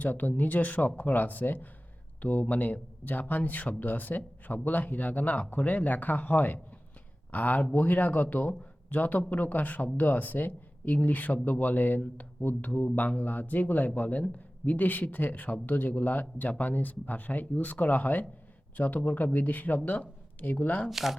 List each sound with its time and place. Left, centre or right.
0.0 s speech: left
20.9 s speech: centre